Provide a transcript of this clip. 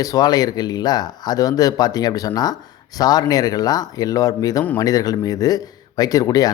சோலை இருக்குது இல்லைங்களா, அது வந்து பார்த்திங்க அப்படி சொன்னால் சாரணியர்கள்லாம் எல்லோர் மீதும் மனிதர்கள் மீது வைத்திருக்கக்கூடிய.